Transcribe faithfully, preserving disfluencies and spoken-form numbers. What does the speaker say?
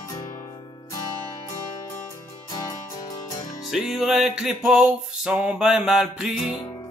C'est vrai que les pauvres sont ben mal pris.